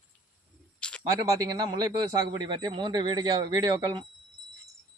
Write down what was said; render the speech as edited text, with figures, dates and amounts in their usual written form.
மற்றும் பார்த்தீங்கன்னா முல்லைப்பூ சாகுபடி பற்றி 3 வீடியோக்கள்.